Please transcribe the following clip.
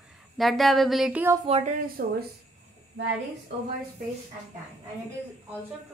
that the availability of water resource varies over space and time, and it is also true.